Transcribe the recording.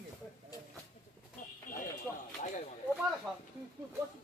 ওপারে সর। তুই।